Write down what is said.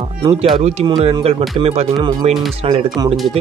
163 ரன்கள் மட்டுமே பார்த்தீங்கன்னா மும்பை இந்தியன்ஸ்னால் எடுக்க முடிஞ்சது.